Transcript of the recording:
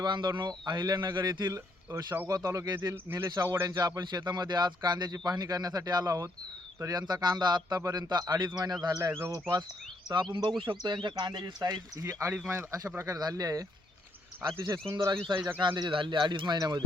बांधवांनो, अहिल्यानगर येथील शेवगाव तालुक्यातील निलेश आव्हाड यांच्या आपण शेतामध्ये आज कांद्याची पाहणी करण्यासाठी आलो आहोत. तर यांचा कांदा आत्तापर्यंत 2.5 महिन्यात झाला आहे जवळपास. तर आपण बघू शकतो, यांच्या कांद्याची साईज ही 2.5 महिन्यात अशा प्रकारे झाली आहे. अतिशय सुंदर अशी साईज या कांद्याची झाली आहे 2.5 महिन्यामध्ये.